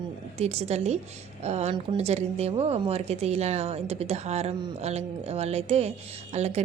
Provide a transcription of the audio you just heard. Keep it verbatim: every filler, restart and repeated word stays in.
తీర్చు తల్లి. అనుకున్న జరిగిందేమో. అమ్మవారికి అయితే ఇలా ఇంత పెద్ద హారం అలం వాళ్ళైతే అలంకరి.